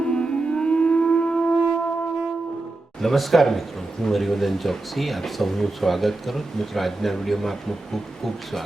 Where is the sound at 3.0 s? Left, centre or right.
Centre.